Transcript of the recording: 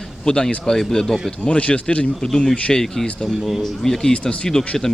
По даній справі буде допит. Може, через тиждень придумають ще якийсь там свідок, ще там.